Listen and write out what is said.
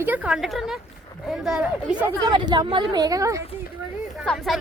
എനിക്ക് കണ്ടിട്ട് തന്നെ എന്താ വിശ്വസിക്കാൻ പറ്റില്ല. അമ്മാതിരി മേഘങ്ങൾ സംസാരിക്കാൻ.